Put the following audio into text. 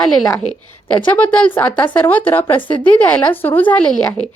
आलेला आहे. त्याच्याबद्दल आता सर्वत्र प्रसिद्धी द्यायला सुरू झालेली आहे.